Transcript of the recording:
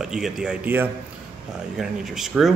But you get the idea. You're going to need your screw.